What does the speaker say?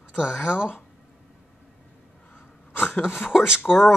What the hell? Poor squirrel.